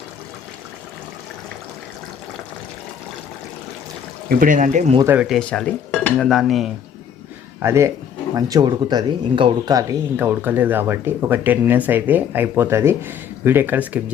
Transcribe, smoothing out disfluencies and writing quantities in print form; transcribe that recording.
ఇప్పుడు ఏంటంటే మూత పెట్టేసేయాలి. ఇంకా దాన్ని అదే మంచిగా ఉడుకుతుంది. ఇంకా ఉడకాలి, ఇంకా ఉడకలేదు కాబట్టి ఒక 10 మినిట్స్ అయితే అయిపోతుంది. వీడియో ఎక్కడ స్కిప్.